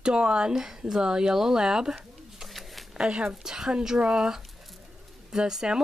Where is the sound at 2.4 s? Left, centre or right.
Centre.